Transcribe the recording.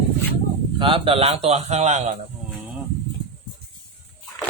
ครับเดี๋ยวล้างตัวข้างล่างก่อนครับ อ๋อ